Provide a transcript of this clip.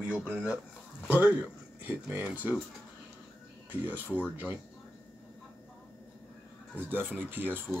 We open it up. Bam! Hitman 2. PS4 joint. It's definitely PS4.